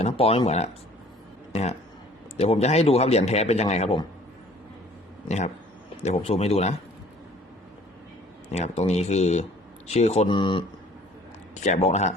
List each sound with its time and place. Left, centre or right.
0.0 s speech: left
2.4 s speech: left
6.0 s speech: left
8.4 s speech: left